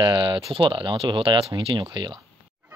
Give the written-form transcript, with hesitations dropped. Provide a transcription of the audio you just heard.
出错的，然后这个时候大家重新进就可以了。